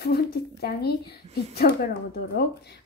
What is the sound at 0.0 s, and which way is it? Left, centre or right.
A woman's voice, left.